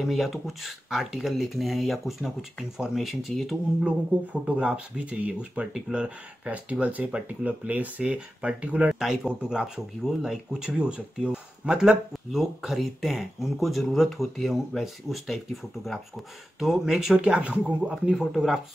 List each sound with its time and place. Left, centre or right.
0.0 s speech: centre
3.8 s speech: right
12.4 s speech: centre
18.1 s speech: centre